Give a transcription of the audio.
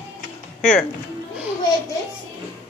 Here. You read this.